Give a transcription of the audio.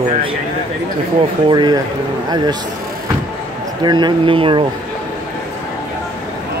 The 440, they're not numeral.